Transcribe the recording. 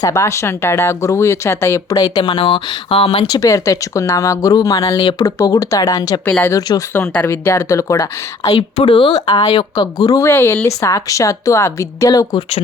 శభాష్ అంటాడా, గురువు చేత ఎప్పుడైతే మనం మంచి పేరు తెచ్చుకుందామా, గురువు మనల్ని ఎప్పుడు పొగుడుతాడా అని చెప్పి ఇలా ఎదురు చూస్తూ ఉంటారు విద్యార్థులు కూడా. ఇప్పుడు ఆ యొక్క గురువే వెళ్ళి సాక్షాత్తు ఆ విద్యలో కూర్చున్నాడు.